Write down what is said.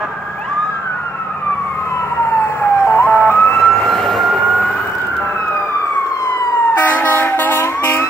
(no speech)